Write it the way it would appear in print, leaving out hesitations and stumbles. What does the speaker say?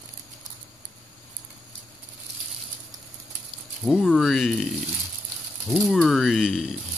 Hooray! Hooray!